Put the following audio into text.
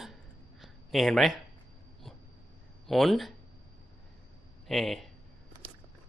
นี่เห็นไหม หมุน นี่